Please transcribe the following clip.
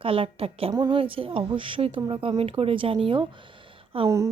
কালারটা কেমন হয়েছে অবশ্যই তোমরা কমেন্ট করে জানিও।